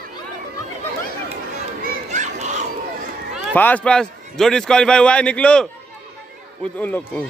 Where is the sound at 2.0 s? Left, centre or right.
Right.